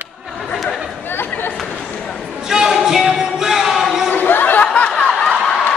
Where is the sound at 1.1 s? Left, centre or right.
Left.